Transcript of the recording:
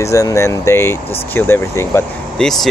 And they just killed everything. But this